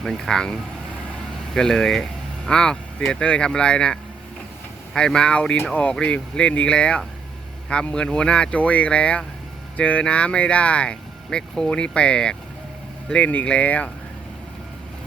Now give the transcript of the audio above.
มันขัง ก็เลย อ้าวเสียเต้ยทำอะไรนะ ให้มาเอาดินออกดิเล่นอีกแล้ว ทำเหมือนหัวหน้าโจอีกแล้ว เจอน้ำไม่ได้แมคโครนี่แปลก เล่นอีกแล้ว